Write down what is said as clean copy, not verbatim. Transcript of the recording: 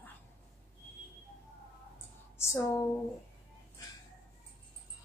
So,